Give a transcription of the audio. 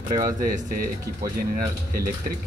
Pruebas de este equipo General Electric.